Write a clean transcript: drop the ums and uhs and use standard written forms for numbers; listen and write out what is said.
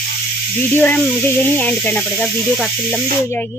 Video है मुझे यहीं एंड करना पड़ेगा, वीडियो काफ़ी लंबी हो जाएगी।